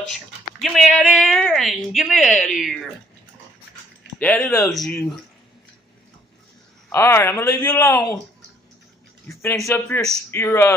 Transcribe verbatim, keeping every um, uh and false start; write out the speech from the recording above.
Give me that ear and give me that ear. Daddy loves you. All right, I'm gonna leave you alone. You finish up your your uh,